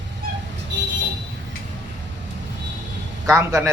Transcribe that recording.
काम करण्यात.